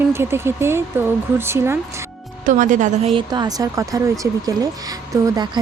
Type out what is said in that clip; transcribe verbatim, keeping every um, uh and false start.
খেতে খেতে তো ঘুরছিলাম। তোমাদের দাদাভাইয়ের তো আসার কথা রয়েছে বিকেলে, তো দেখা।